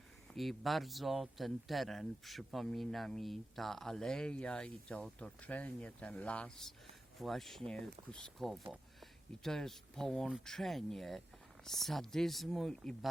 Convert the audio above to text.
I bardzo ten teren przypomina mi ta aleja i to otoczenie, ten las, właśnie Kuskowo. I to jest połączenie sadyzmu i